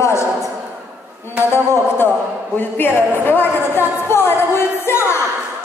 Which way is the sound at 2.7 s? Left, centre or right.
Left.